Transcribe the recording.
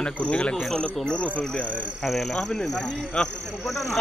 കുട്ടികളൊക്കെ 90 ദിവസം കൊണ്ട്. അതെ അല്ലേ? ആ, പിന്നെ.